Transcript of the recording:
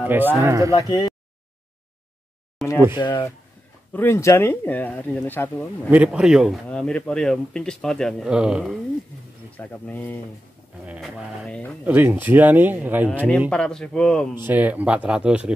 Lanjut lagi. Ini ada Rinjani ya, Rinjani satu Om. Mirip Oreo. Mirip Oreo, pinkis banget ya. Ini cakep nih. Mana nih? Rinjani, Rinjani. Ini 400.000 Om. C 400.000.